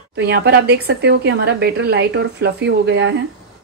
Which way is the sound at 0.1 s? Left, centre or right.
Right.